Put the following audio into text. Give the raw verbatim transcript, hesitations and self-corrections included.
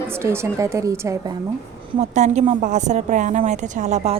స్టేషన్కి అయితే రీచ్ అయిపోయాము. మొత్తానికి మా బాసర ప్రయాణం అయితే చాలా బాగా.